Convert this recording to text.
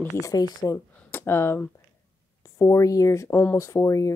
He's facing 4 years, almost 4 years.